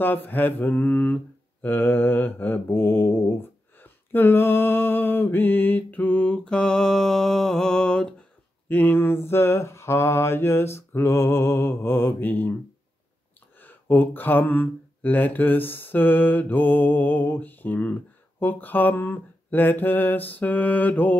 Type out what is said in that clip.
Of heaven above. Glory to God in the highest glory. O come, let us adore him. O come, let us adore.